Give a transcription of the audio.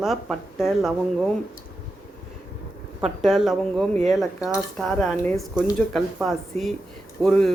பட்டை லவங்கம், ஏலக்காய், ஸ்டார் அனீஸ், கொஞ்சம் கல்பாசி, ஒரு.